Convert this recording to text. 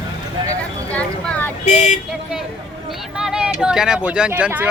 ગુજરાતમાં આજે કે છે નહીં મળે. ભૂખ્યાને ભોજન જનસેવા.